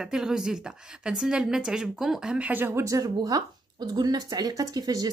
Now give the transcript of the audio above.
تعطي ال résultat. فنتمنى البنات تعجبكم، واهم حاجة هو تجربوها وتقول لنا في التعليقات كيفاش جات.